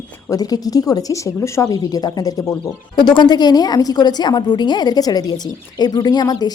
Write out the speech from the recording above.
ওদেরকে কী কী করেছি সেগুলো সব এই ভিডিওতে আপনাদেরকে বলবো। তো দোকান থেকে এনে আমি কি করেছি, আমার ব্রুডিংয়ে এদেরকে ছেড়ে দিয়েছি। এই ব্রুডিংয়ে আমার দেশি